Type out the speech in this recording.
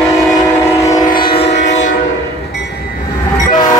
(no speech)